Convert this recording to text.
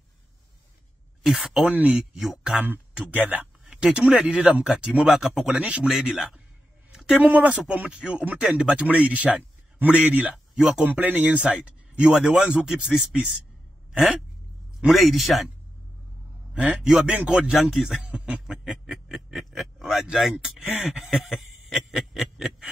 If only you come together. Teti mulelilila mukati, mwe bakapokola, ninshi mulelila? Te mwe basopa umutende, but muleilishanya. Mulelila. You are complaining inside. You are the ones who keeps this peace. Eh? Muleilishanya. Eh? You are being called junkies. Ba junkie.